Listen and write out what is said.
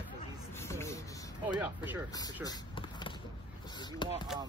Oh yeah, for sure, for sure. If you want,